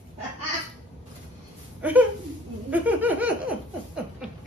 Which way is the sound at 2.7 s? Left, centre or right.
Centre.